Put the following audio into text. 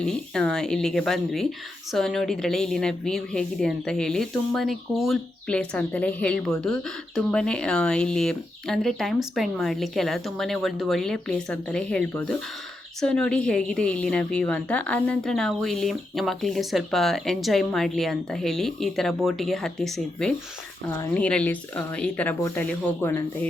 ಇಲ್ಲಿಗೆ ಬಂದ್ವಿ. ಸೊ ನೋಡಿದ್ರಲ್ಲ ಇಲ್ಲಿನ ವ್ಯೂ ಹೇಗಿದೆ ಅಂತ ಹೇಳಿ. ತುಂಬಾ ಕೂಲ್ ಪ್ಲೇಸ್ ಅಂತಲೇ ಹೇಳ್ಬೋದು. ತುಂಬಾ ಇಲ್ಲಿ ಅಂದರೆ ಟೈಮ್ ಸ್ಪೆಂಡ್ ಮಾಡಲಿಕ್ಕೆಲ್ಲ ತುಂಬಾ ಒಂದು ಒಳ್ಳೆಯ ಪ್ಲೇಸ್ ಅಂತಲೇ ಹೇಳ್ಬೋದು. ಸೊ ನೋಡಿ ಹೇಗಿದೆ ಇಲ್ಲಿನ ವ್ಯೂ ಅಂತ. ಆನಂತರ ನಾವು ಇಲ್ಲಿ ಮಕ್ಕಳಿಗೆ ಸ್ವಲ್ಪ ಎಂಜಾಯ್ ಮಾಡಲಿ ಅಂತ ಹೇಳಿ ಈ ಥರ ಬೋಟಿಗೆ ಹತ್ತಿಸಿದ್ವಿ. ನೀರಲ್ಲಿ ಈ ಥರ ಬೋಟಲ್ಲಿ ಹೋಗೋಣ ಅಂತ ಹೇಳಿ.